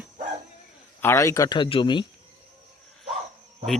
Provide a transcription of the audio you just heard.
2.5 কাঠা জমি।